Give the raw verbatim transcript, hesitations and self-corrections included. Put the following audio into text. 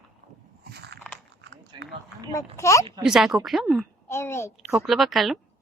Bakın. Güzel kokuyor mu? Evet. Kokla bakalım.